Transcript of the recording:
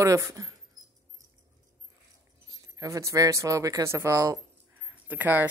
If it's very slow because of all the cars.